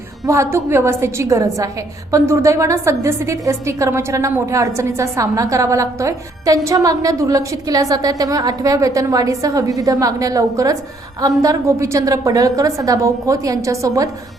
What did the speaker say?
वाहतूक व्यवस्थेची गरज आहे. पण दुर्दैवानं सद्यस्थितीत एसटी कर्मचाऱ्यांना मोठ्या अडचणीचा सामना करावा लागतोय. त्यांच्या मागण्या दुर्लक्षित केल्या जात आहेत. त्यामुळे आठव्या वेतनवाढीसह विविध मागण्या लवकरच आमदार गोपीचंद्र पडळकर, सदाभाऊ खोत यांच्यासोबत.